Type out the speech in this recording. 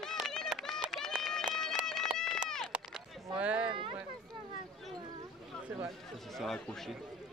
Ouais. C'est vrai. Ça sert à accrocher.